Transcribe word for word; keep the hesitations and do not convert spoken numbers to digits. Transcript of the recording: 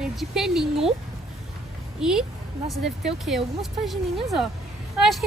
De pelinho. E, nossa, deve ter o quê? Algumas pagininhas, ó. Eu acho que